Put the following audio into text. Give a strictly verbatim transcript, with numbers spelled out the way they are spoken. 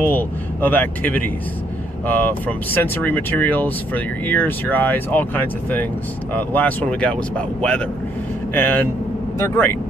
Full of activities, uh, from sensory materials for your ears, your eyes, all kinds of things. Uh, the last one we got was about weather, and they're great.